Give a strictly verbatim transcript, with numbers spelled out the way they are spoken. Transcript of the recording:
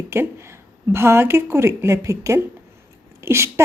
ഭാഗ്യക്കുറി ലഭിക്കൽ, ഇഷ്ട.